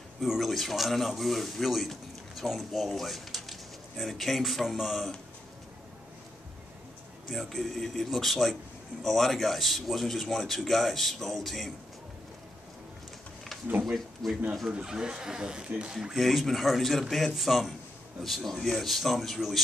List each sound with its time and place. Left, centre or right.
0.2 s speech: centre
7.2 s speech: centre
13.9 s speech: centre
14.7 s speech: centre